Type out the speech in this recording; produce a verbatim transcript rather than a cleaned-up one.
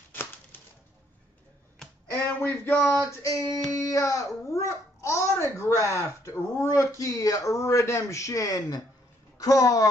And we've got a uh, autographed rookie redemption card.